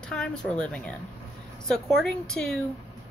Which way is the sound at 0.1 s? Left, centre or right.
Centre.